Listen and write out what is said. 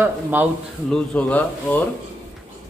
Mouth loose होगा और।